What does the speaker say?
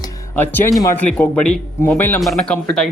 Change ಮಾಡಿಸ್ಲಿಕ್ಕೆ ಹೋಗಬೇಡಿ. Mobile ನಂಬರ್ನ ಕಂಪ್ಲೀಟಾಗಿ.